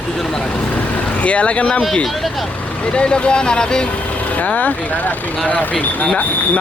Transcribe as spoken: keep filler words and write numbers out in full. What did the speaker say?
দুজন মারা গেছে। এই এলাকার নাম কি? এটাই লোক নারাপিং। হ্যাঁ, না-